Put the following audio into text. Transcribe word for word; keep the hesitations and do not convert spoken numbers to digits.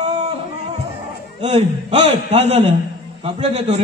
ऐ, ऐ, काय झालं? कपडे देतो रे.